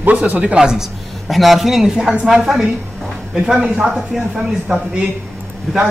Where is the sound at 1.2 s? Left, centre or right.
Centre.